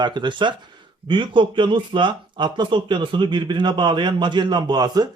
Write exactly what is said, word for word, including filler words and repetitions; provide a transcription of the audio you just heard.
Arkadaşlar. Büyük Okyanus'la Atlas Okyanusu'nu birbirine bağlayan Magellan Boğazı.